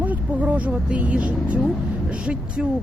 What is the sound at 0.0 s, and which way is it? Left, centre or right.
Speech, centre.